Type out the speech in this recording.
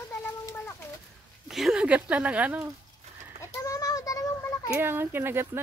Dalawang malaki. Kinagat na ng ano. Ito, mama, oh, dalawang malaki. Kaya nga kinagat na.